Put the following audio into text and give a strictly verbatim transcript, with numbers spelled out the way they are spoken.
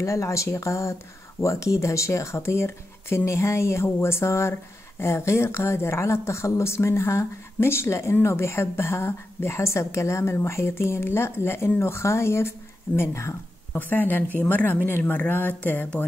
للعشيقات، وأكيد هالشيء خطير. في النهاية هو صار غير قادر على التخلص منها، مش لأنه بحبها بحسب كلام المحيطين، لا، لأنه خايف منها. وفعلا في مرة من المرات.